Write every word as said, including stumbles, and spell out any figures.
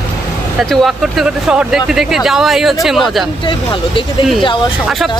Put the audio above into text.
আচ্ছা, ওয়াক করতে করতে শহর দেখতে দেখতে যাওয়াই হচ্ছে মজা। ভালো, দেখে দেখে যাওয়া। আর সব।